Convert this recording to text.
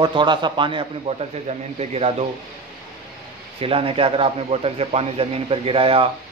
और थोड़ा सा पानी अपनी बोतल से ज़मीन पे गिरा दो। शीला ने क्या करा, अपनी बोतल से पानी ज़मीन पर गिराया।